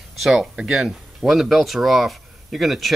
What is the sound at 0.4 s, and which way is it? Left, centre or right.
Speech, centre.